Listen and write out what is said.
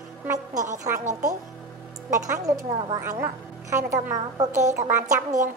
ម៉េចអ្នកឯងខ្លាចមែនទេ? បើខ្លាចលូតជង្គង់របស់អញមក។ ហើយបន្ទាប់មកពួកគេក៏បានចាប់នាង។